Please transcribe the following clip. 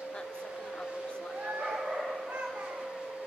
That second.